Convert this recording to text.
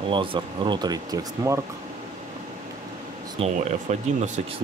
Лазер Rotary Text Mark. Снова F1 на всякий.